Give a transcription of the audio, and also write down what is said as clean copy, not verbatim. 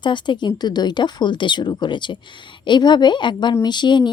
আস্তে আস্তে কিন্তু দইটা ফুলতে শুরু করেছে। এইভাবে একবার মিশিয়ে নিয়ে।